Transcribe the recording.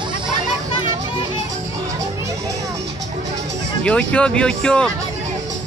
YouTube, YouTube.